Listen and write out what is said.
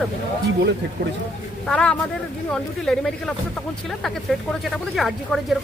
কি বলে থ্রেট করেছে? তারা আমাদের যিনি on duty lady medical officer তখন ছিলেন, তাকে থ্রেট করেছে এটা বলে যে আরজি করে যেরকম।